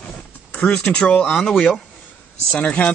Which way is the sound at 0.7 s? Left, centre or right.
Left.